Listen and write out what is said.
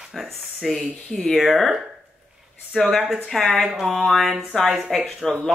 Let's see here. Still got the tag on, size extra large.